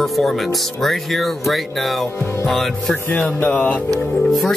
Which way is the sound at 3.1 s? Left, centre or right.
Left.